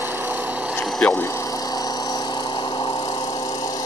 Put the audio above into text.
Je suis perdu.